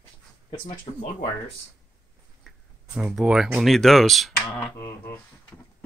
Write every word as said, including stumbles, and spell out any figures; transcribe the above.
Got some extra plug wires. Oh boy, we'll need those. Uh-huh. Mm-hmm.